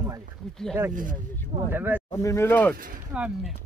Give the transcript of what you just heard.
قلت لي عمي ميلود. عمي.